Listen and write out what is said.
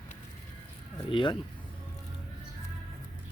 Ayan.